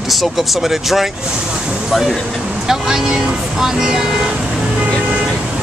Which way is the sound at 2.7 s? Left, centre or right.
Centre.